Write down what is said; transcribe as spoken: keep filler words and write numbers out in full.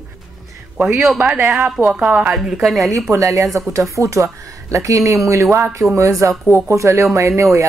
Kwa hiyo baada ya hapo akawa hajulikani alipo na alianza kutafutwa, lakini mwili wake umeweza kuokotwa leo maeneo ya.